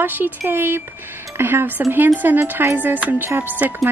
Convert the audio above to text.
Washi tape. I have some hand sanitizer, some chapstick, my